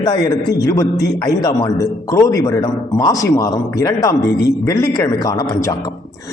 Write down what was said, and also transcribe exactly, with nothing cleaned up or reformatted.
இரண்டாயிரத்தி இருபத்தி ஐந்தாம் ஆண்டு குரோதி வருடம் மாசி மாதம் இரண்டாம் தேதி வெள்ளிக்கிழமைக்கான பஞ்சாங்கம்.